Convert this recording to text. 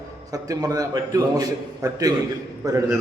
സത്യം പറഞ്ഞാൽ പറ്റുമെങ്കിൽ. പറ്റുമെങ്കിൽ.